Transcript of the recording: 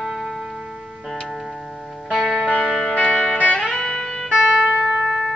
(no speech)